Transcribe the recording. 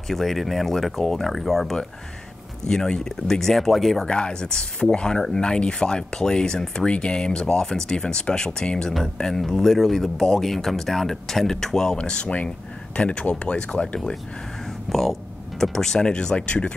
Calculated and analytical in that regard, but you know, the example I gave our guys, it's 495 plays in 3 games of offense, defense, special teams, and literally the ball game comes down to 10 to 12 in a swing, 10 to 12 plays collectively. Well, the percentage is like 2 to 3.